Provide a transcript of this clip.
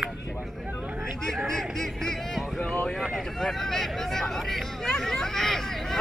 Oh, yeah,